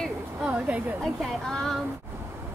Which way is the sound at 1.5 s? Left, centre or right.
Centre.